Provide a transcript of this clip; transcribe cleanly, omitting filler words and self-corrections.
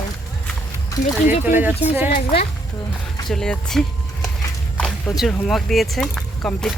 চলে যাচ্ছে। তো চলে যাচ্ছি, প্রচুর হোমওয়ার্ক দিয়েছে, কমপ্লিট।